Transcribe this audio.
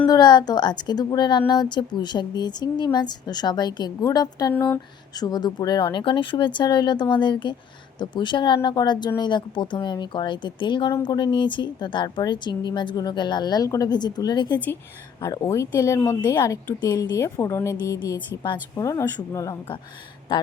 বন্ধুরা, তো আজকে দুপুরে রান্না হচ্ছে পুঁই শাক দিয়ে চিংড়ি মাছ। তো সবাইকে গুড আফটারনুন, শুভ দুপুরের অনেক অনেক শুভেচ্ছা রইল তোমাদেরকে। তো পুঁই শাক রান্না করার জন্যই দেখো প্রথমে আমি কড়াইতে তেল গরম করে নিয়েছি। তো তারপরে চিংড়ি মাছগুলোকে লাল লাল করে ভেজে তুলে রেখেছি। আর ওই তেলের মধ্যেই আরেকটু তেল দিয়ে ফোড়নে দিয়ে দিয়েছি 5 ফোড়ন ও শুকনো লঙ্কা।